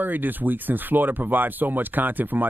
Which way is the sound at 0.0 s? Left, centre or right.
Right.